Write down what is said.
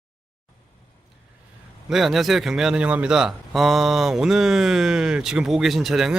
네, 안녕하세요. 경매하는 영화입니다. 오늘 지금 보고 계신 차량은